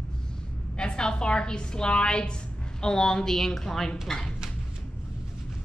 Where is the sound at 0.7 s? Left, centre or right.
Centre.